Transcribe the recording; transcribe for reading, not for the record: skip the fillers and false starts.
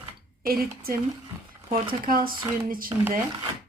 Erittim. Portakal suyunun içinde.